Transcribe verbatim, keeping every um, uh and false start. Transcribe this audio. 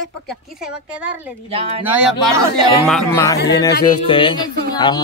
Porque aquí se va a quedar, le dije. No, y aparte, Ma- imagínese usted. Ajá.